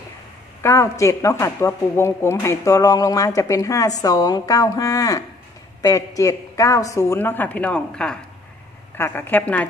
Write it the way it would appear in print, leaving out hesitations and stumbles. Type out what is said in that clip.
97 เนาะค่ะ ตัวปู่วงกลมให้ ตัวรองลงมาจะเป็น 52 95 87 90 เนาะค่ะพี่น้องค่ะ ค่ะ ก็แคปหน้า